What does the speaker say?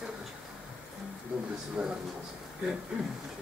Добре, сідайте, будь ласка.